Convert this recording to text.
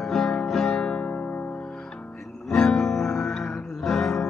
And never mind love.